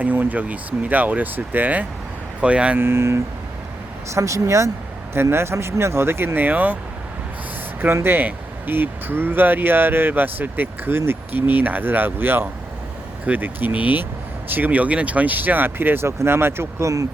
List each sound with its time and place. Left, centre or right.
0.0 s speech: right
2.7 s speech: right
4.1 s speech: right
5.1 s speech: right
8.0 s speech: right
11.3 s speech: right
16.0 s speech: right